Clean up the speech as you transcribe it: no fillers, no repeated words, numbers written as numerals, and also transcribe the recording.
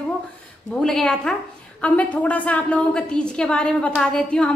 वो भूल गया था। अब मैं थोड़ा सा आप लोगों को तीज के बारे में बता देती हूँ।